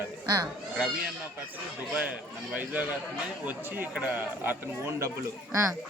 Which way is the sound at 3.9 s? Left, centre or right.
Right.